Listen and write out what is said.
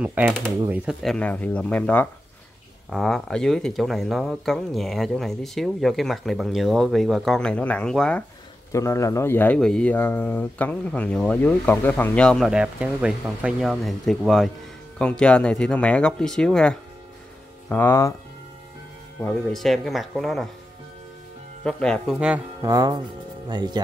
Một em thì quý vị thích em nào thì lụm em đó. Đó, ở dưới thì chỗ này nó cấn nhẹ chỗ này tí xíu, do cái mặt này bằng nhựa quý vị, và con này nó nặng quá cho nên là nó dễ bị cấn cái phần nhựa ở dưới. Còn cái phần nhôm là đẹp nha quý vị, phần phay nhôm thì tuyệt vời. Con trên này thì nó mẻ góc tí xíu ha. Đó, và quý vị xem cái mặt của nó nè, rất đẹp luôn ha. Đó, này.